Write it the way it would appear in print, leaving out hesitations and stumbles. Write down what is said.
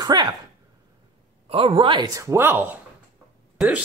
Crap. All right, well, there's